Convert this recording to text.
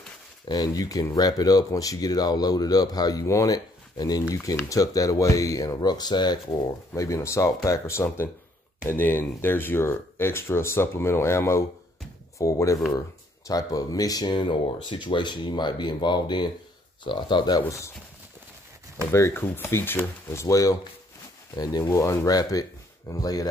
And you can wrap it up once you get it all loaded up how you want it. And then you can tuck that away in a rucksack or maybe in a salt pack or something. And then there's your extra supplemental ammo for whatever type of mission or situation you might be involved in. So I thought that was a very cool feature as well. And then we'll unwrap it and lay it